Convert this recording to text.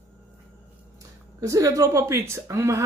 Kasi Katropa Pits, ang mahal.